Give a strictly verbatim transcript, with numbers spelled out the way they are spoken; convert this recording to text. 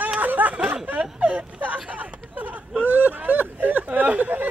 What just happened?